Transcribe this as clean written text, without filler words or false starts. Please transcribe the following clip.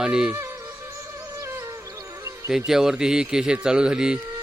आणि त्यांच्यावरती ही केसेस चालू झाली.